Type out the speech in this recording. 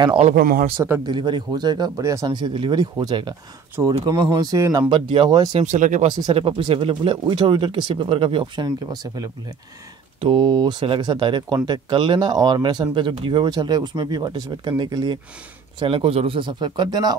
And all over Maharashtra तक delivery हो जाएगा, बड़े आसानी से डिलीवरी हो जाएगा। सो रिक्वायरमेंट होने से नंबर दिया हुआ है, सेम सेलर के पास ही सारे पपीस अवेलेबल है, विथ और विदाउट किसी पेपर का भी ऑप्शन इनके पास अवेलेबल है। तो सेलर के साथ डायरेक्ट कॉन्टैक्ट कर लेना। और मेरे चैनल पे जो गिव अवे चल रहा है उसमें भी पार्टिसिपेट करने के लिए चैनल को जरूर से सब्सक्राइब कर देना।